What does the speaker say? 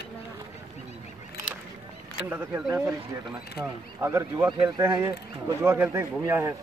डंडा तो खेलते हैं सर इस खेत में। हाँ। अगर जुआ खेलते हैं ये तो जुआ खेलते हैं भूमिया है।